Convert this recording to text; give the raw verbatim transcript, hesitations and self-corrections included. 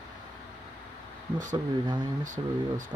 Miss Liberty County, Miss Liberty.